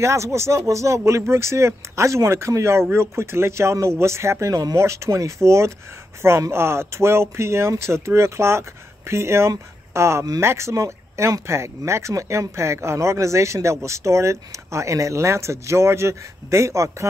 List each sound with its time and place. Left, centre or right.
0.0 s speech: right